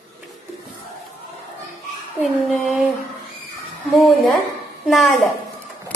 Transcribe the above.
പിന്നെ 3, 4.